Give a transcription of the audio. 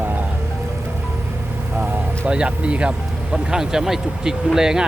ประหยัดดีครับ ค่อนข้างจะไม่จุกจิกดูแลง่าย